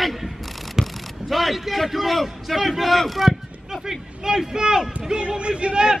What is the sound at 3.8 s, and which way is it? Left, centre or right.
Speech, centre.